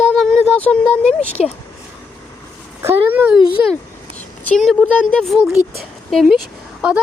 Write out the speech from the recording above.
Adam da daha sonradan demiş ki karımı üzdün. Şimdi buradan defol git demiş. Adam.